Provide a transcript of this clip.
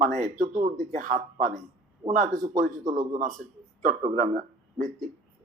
মানে চতুর্দিকে হাত পা নেই। ওনার কিছু পরিচিত লোকজন আছে চট্টগ্রামে ভিত্তিক।